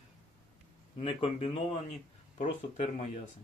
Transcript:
Не комбіновані, просто термоясень.